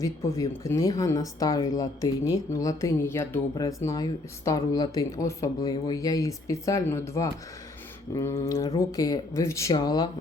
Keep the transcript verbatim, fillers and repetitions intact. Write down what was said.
Відповім, книга на старій латині. Ну, латині я добре знаю, стару латинь особливо. Я її спеціально два м, роки вивчала.